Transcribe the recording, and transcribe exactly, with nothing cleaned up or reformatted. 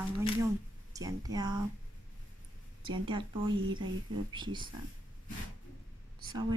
我们用剪掉，剪掉多余的一个皮绳，稍微。